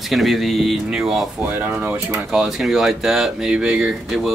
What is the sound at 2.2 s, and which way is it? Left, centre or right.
Speech, centre.